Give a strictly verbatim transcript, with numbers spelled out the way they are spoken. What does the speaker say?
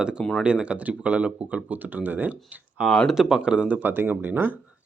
அதுக்கு முன்னாடி அந்த கத்திரிப்பூ கலரில் பூக்கள் பூத்துட்டு இருந்தது. அடுத்து பார்க்குறது வந்து பார்த்திங்க அப்படின்னா.